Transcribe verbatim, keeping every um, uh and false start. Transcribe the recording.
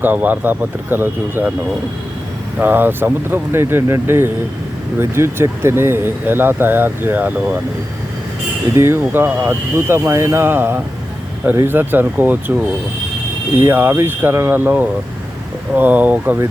ఒక వార్తాపత్రికలో చూశాను. ఆ సముద్రపు నీటి నుండి విద్యుత్ శక్తిని ఎలా తయారు చేయాలో అని. ఇది ఒక అద్భుతమైన రీసెర్చ్ అనుకోవచ్చు. ఈ ఆవిష్కరణలో ఒక.